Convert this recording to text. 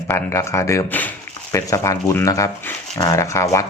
ปันราคาเดิม เป็นสะพานบุญนะครับราคาวัด